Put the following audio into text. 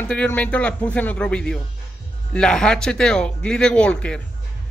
Anteriormente os las puse en otro vídeo. Las HTO Glide Walker.